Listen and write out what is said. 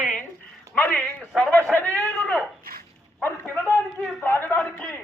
మరి సర్వశరీరులు మరి తినడానికి త్రాగడానికి.